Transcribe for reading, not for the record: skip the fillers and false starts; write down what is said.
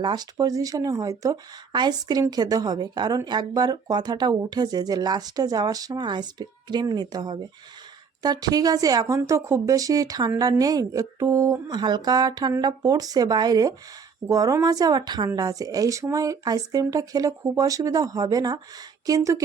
Last পজিশনে হয়তো ice cream খেতে হবে, কারণ একবার কথাটা উঠেছে যে লাস্টে যাওয়ার সময় আইসক্রিম নিতে হবে। তা ঠিক আছে, এখন তো খুব বেশি ঠান্ডা নেই, একটু হালকা ঠান্ডা পড়ছে বাইরে, গরম আছে আবার ঠান্ডা আছে। এই সময় আইসক্রিমটা খেলে খুব অসুবিধা হবে না, কিন্তু।